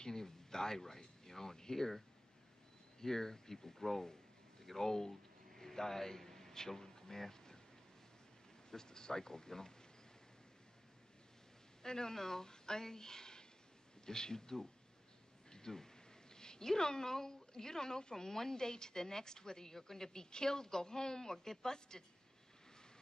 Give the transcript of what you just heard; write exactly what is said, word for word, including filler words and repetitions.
Can't even die right, you know. And here, here, people grow. They get old, they die, children come after. Just a cycle, you know. I don't know. I. Yes, you do. You do. You don't know. You don't know from one day to the next whether you're going to be killed, go home, or get busted.